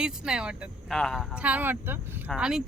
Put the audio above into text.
काहीच नाही वाटत. हा हा हा छान वाटतं. आणि.